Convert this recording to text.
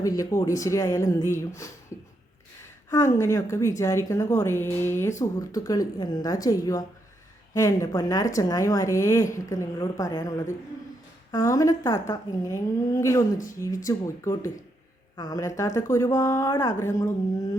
വലിയ കോടീശ്വരി ആയാൽ എന്ത് ചെയ്യും? അങ്ങനെയൊക്കെ വിചാരിക്കുന്ന കുറേ സുഹൃത്തുക്കൾ. എന്താ ചെയ്യുക? എന്റെ പൊന്നാര ചങ്ങായിമാരേ, എനിക്ക് നിങ്ങളോട് പറയാനുള്ളത്, ആമനത്താത്ത എങ്ങനെയെങ്കിലും ഒന്ന് ജീവിച്ചു പോയിക്കോട്ട്. ആമനത്താത്തക്ക് ഒരുപാട് ആഗ്രഹങ്ങളൊന്നും.